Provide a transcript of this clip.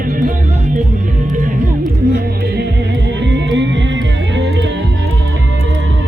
(no speech)